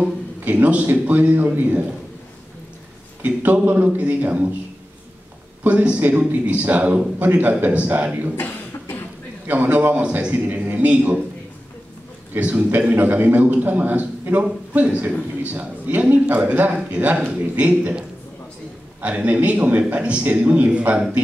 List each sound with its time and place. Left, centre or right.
0.4 s a man's voice: right
3.2 s a man's voice: right
5.6 s a man's voice: right
8.4 s cough: left
9.5 s a man's voice: right
12.4 s a man's voice: right